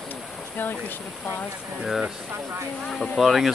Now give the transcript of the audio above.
I feel like we should applaud. Yes. Applauding is.